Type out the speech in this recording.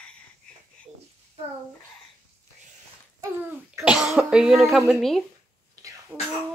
Are you gonna come with me?